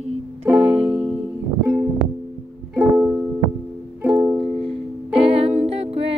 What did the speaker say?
Day and a great.